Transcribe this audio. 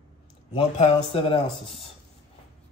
1 pound, 7 ounces.